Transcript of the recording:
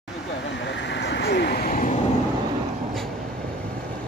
Hi vanhu lava.